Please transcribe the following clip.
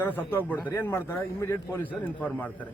ಸತ್ತೋಗ್ಬಿಡ್ತಾರೆ. ಏನ್ ಮಾಡ್ತಾರೆ? ಇಮಿಡಿಯೇಟ್ ಪೊಲೀಸರು ಇನ್ಫಾರ್ಮ್ ಮಾಡ್ತಾರೆ.